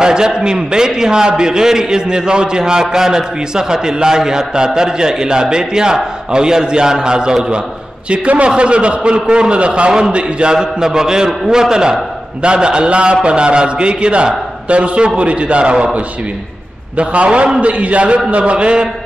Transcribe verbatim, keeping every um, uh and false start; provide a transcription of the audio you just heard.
خرجت من بيتها بغير اذن زوجها كانت في سخط الله حتى ترجع الى بيتها او يرضي عنها زوجها. چې کومه ښځه د خپل کور نه د خاوند د اجازت نه بغیر ووتله، دا د الله په ناراضګۍ کې ده تر څو پورې چې دا را واپس شوي. د خاوند د اجازت نه بغیر.